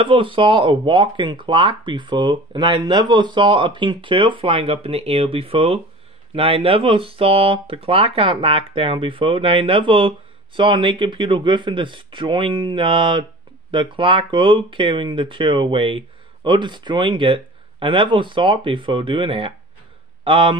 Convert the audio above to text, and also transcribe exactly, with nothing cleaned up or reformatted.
Never saw a walking clock before, and I never saw a pink chair flying up in the air before, and I never saw the clock got knocked down before, and I never saw Naked Peter Griffin destroying uh, the clock or carrying the chair away, or destroying it. I never saw it before doing that. Um.